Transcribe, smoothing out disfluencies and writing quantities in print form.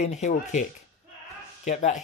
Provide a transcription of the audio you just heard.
Heel kick. Get that.